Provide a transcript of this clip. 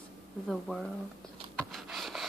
The world.